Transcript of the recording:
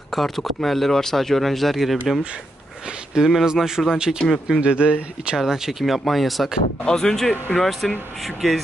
Kart okutma yerleri var, sadece öğrenciler girebiliyormuş. Dedim en azından şuradan çekim yapayım dedi. İçeriden çekim yapman yasak. Az önce üniversitenin şu